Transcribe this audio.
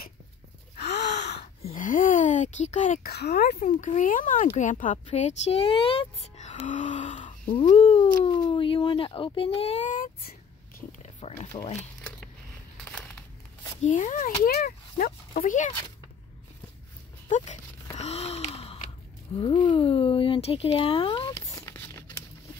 Look, you got a card from Grandma and Grandpa Pritchett. Ooh, you want to open it? Can't get it far enough away. Yeah, here. Nope, over here. Look. Ooh, you want to take it out?